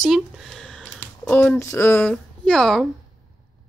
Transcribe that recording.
Ziehen. Und ja.